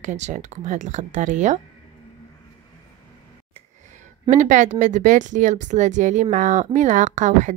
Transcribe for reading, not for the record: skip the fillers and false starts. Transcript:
كانش عندكم هاد الخضاريه. من بعد ما دبات ليا البصله ديالي مع ملعقة واحدة.